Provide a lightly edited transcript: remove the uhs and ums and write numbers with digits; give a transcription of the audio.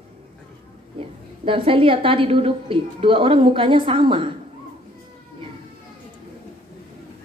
Ya. Dan saya lihat tadi duduk, dua orang mukanya sama. Ya.